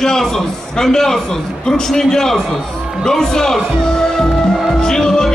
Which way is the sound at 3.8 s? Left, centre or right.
Centre.